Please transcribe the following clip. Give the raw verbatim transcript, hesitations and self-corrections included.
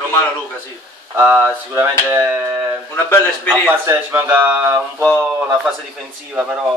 Romano Luca, sì. Uh, sicuramente una bella esperienza. A parte ci manca un po' la fase difensiva, però.